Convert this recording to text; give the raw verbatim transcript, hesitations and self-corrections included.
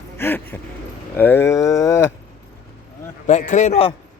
เออ แปะเครนวะ